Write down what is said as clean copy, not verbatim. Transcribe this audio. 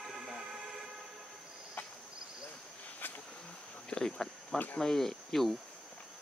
ជួយបាត់បាត់មិនយូរ។